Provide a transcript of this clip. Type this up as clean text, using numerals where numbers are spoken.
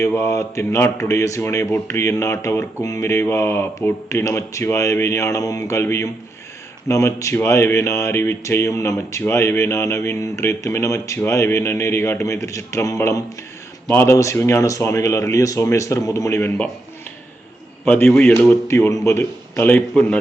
தேவா தென்னாட்டுடைய சிவனை போற்றி, எந்நாட்டவர்க்கும் இறைவா போற்றி. நமச்சிவாயவே ஞானமும் கல்வியும், நமச்சிவாயவே அறிவிச்சையும், நமச்சிவாயவே நவீன் ரேத்துமே, நமச்சிவாயவே நன்னேறி காட்டுமே. திருச்சிற்றம்பலம். மாதவ சிவஞான சுவாமிகள் அருளிய சோமேசர் முதுமொழி வெண்பா. பதிவு 79. தலைப்பு.